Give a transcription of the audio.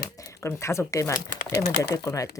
그럼 5개만 빼면 되겠구나 했더니.